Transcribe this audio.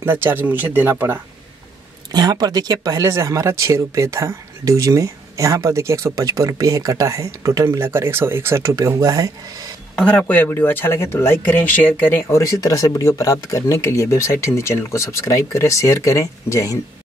इतना चार्ज मुझे देना पड़ा। यहाँ पर देखिए पहले से हमारा 6 रुपये था ड्यूज में, यहाँ पर देखिए 155 रुपये है कटा है, टोटल मिलाकर 161 रुपये हुआ है। अगर आपको यह वीडियो अच्छा लगे तो लाइक करें, शेयर करें और इसी तरह से वीडियो प्राप्त करने के लिए वेबसाइट हिंदी चैनल को सब्सक्राइब करें, शेयर करें। जय हिंद।